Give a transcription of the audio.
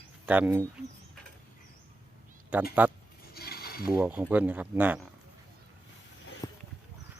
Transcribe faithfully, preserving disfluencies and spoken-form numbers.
การ การตัด บัวของเพิ่นนะครับน่า